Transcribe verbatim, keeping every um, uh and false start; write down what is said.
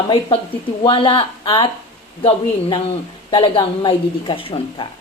May pagtitiwala at gawin ng talagang may dedikasyon ka.